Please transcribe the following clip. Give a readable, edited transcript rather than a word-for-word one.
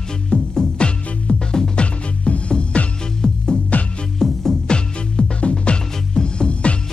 (no speech)